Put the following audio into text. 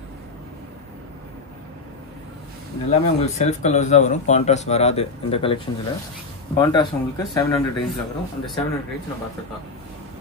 இது எல்லாமே உங்களுக்கு செல்ஃப் கலர்ஸ் தான் வரும், கான்ட்ராஸ்ட் வராது இந்த கலெக்ஷன்ஸில். கான்ட்ராஸ்ட் உங்களுக்கு 700 ரேஞ்சில் வரும். அந்த 700 ரேஞ்ச் நான் பார்த்துருக்கலாம்.